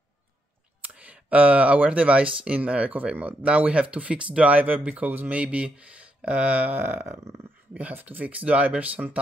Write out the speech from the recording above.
our device in recovery mode. Now we have to fix driver because maybe you have to fix driver.